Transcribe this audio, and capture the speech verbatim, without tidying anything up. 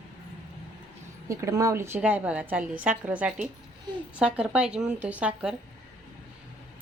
इकडं माऊलीची गाय बघा चालली साखरेसाठी. साखर पाहिजे म्हणतोय साखर.